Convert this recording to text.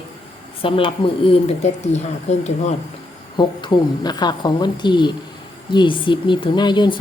สำหรับมื้ออื่นตั้งแต่ตี 5 ครึ่งจนฮอด 6 ทุ่มนะคะ ของวันที่ 20 มิถุนายน